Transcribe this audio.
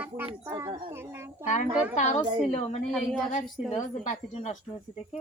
কারেন্টের তারও ছিল, মানে এই জায়গা ছিল যে বাতিটা নষ্ট হয়েছে দেখে।